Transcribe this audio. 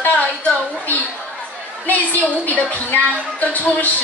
到了一个无比内心无比的平安跟充实。